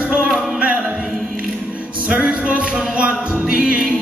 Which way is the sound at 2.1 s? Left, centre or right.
Right.